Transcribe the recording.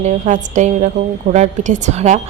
First time এরকম ঘোড়ার পিঠে চড়া।